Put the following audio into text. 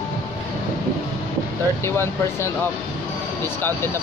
31% off. Discounted na.